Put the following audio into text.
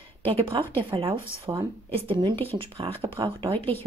Der Gebrauch der Verlaufsform ist im mündlichen Sprachgebrauch deutlich.